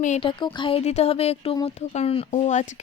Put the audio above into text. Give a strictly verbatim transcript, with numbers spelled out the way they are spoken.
মেয়েটাকেও খাইয়ে দিতে হবে একটু মতো, কারণ ও আজকে।